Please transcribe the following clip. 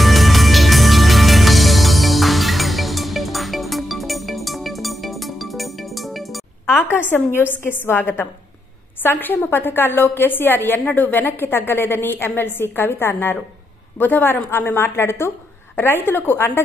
ఆకాశం న్యూస్ కి స్వాగతం. సంక్షేమ పథకాల్లో కేసీఆర్ ఎన్నడూ వెనక్కి తగ్గలేదని ఎమ్మెల్సీ కవిత అన్నారు. బుధవారం ఆమె మాట్లాడుతూ రైతులకు అండగా